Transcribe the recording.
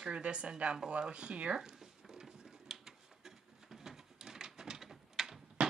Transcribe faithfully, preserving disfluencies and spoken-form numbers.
Screw this in down below here.